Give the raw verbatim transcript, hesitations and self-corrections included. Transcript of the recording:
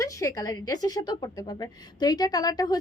সেই কালারের ড্রেসের সাথেও পরতে পারবেন। তো এইটার কালারটা হচ্ছে।